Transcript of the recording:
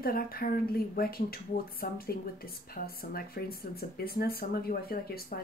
That are currently working towards something with this person, like for instance a business. Some of you, I feel like you're